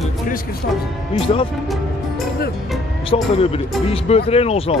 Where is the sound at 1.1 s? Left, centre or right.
Left.